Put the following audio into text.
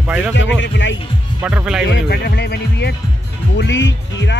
भाई साहब देखो बटरफ्लाई बटरफ्लाई बनी हुई है, बटरफ्लाई बनी हुई है, मूली, खीरा।